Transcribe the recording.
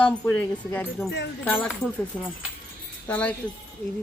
পড়ে গেছে একদম, তালা খুলতেছিলাম, তালা একটু।